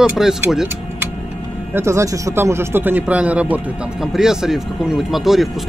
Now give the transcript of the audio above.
Происходит. Это значит, что там уже что-то неправильно работает. Там в компрессоре, в каком-нибудь моторе, в.